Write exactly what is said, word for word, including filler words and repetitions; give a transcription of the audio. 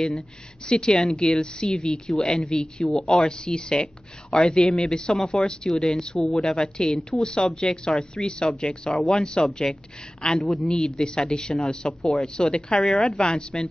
In City and Guild, C V Q, N V Q, or C S E C, or there may be some of our students who would have attained two subjects or three subjects or one subject and would need this additional support. So the Career Advancement